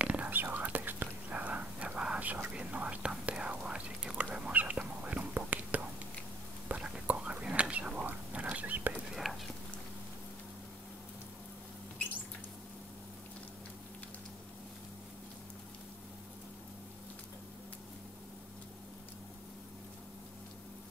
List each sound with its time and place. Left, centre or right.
0.0 s whispering: right
9.1 s whispering: centre